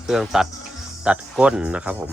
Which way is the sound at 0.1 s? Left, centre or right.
Centre.